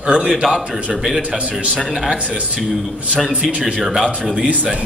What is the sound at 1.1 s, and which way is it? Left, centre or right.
Speech, right.